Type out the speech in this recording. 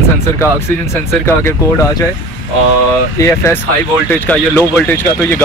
Sensor का, oxygen sensor का अगर कोड आ जाए AFS high voltage का या लो वोल्टेज का, तो ये।